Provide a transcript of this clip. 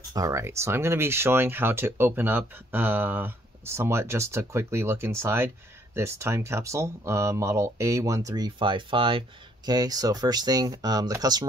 Alright, so I'm going to be showing how to open up somewhat just to quickly look inside this time capsule, model A1355. Okay, so first thing, the customer